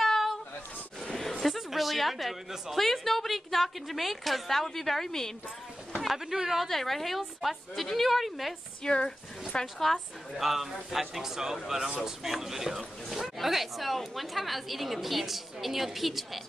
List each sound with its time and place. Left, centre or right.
0.0 s a sound: centre
1.4 s speech: centre
6.0 s a man's voice: centre
6.7 s speech: centre
8.8 s speech: left
9.8 s speech: centre
10.3 s a man's voice: centre